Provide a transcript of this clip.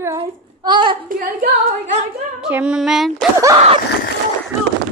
Alright, I gotta go, I gotta go. Cameraman.